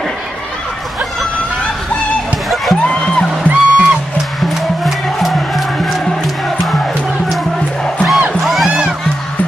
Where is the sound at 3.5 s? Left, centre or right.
Left.